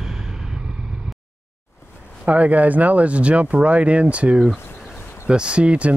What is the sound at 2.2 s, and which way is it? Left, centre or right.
Speech, right.